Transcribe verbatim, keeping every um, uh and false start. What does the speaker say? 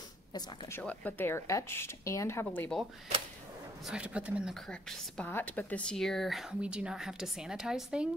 It's not gonna show up, but they are etched and have a label. So I have to put them in the correct spot, but this year we do not have to sanitize things.